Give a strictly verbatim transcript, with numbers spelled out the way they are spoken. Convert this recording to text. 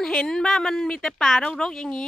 เห็นว่ามันมีแต่ป่ารกๆอย่างนี้